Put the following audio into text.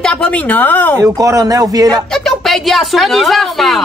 Dá pra mim não. Eu, Coronel Vieira. Eu tenho um pé de aço não, mano.